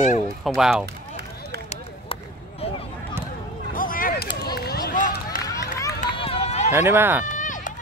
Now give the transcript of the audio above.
Không vào. Neymar.